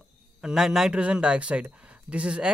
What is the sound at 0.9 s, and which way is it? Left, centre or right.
Speech, right.